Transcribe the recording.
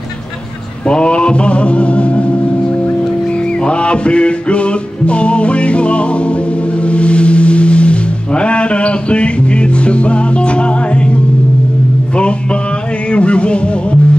Mama, I've been good all week long, and I think it's about time for my reward.